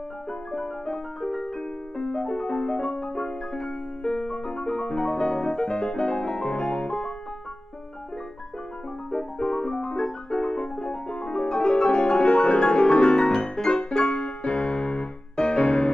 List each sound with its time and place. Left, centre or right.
0.5 s music: centre
3.0 s piano: centre
9.1 s piano: centre